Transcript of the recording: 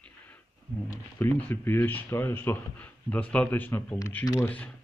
В принципе, я считаю, что достаточно получилось.